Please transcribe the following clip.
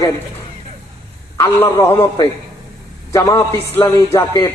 আল্লাহর রহমতে জামাত ইসলামী যাকে